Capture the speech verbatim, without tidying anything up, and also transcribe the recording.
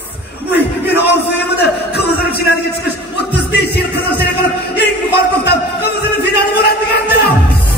Voy, meni orzuyim edi Q V Z finaliga chiqish. O'ttiz besh yil qiziqchilik qilib, eng yuqori to'xtab Q V Z finali bo'ladi degandim.